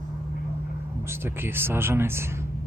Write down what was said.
Ось такий саджанець.